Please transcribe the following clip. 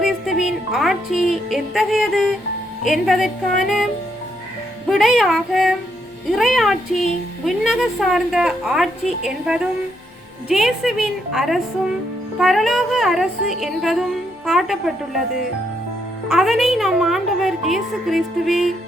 கிறிஸ்துவின் ஆட்சி எத்தகையது என்பதற்கான விடையாக இறையாட்சி விண்ணக சார்ந்த ஆட்சி என்பதும் இயேசுவின் அரசும் பரலோக அரசு என்பதும் காட்டப்பட்டுள்ளது. அதனை நம் ஆண்டவர் இயேசு கிறிஸ்துவே.